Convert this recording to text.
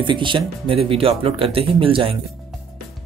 Notification मेरे video upload करते ही मिल जाएंगे।